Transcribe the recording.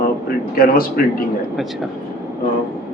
Canvas printing आहे.